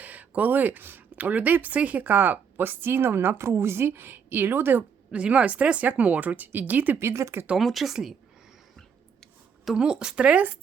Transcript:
Коли у людей психіка постійно в напрузі, і люди знімають стрес як можуть, і діти, підлітки в тому числі. Тому стрес.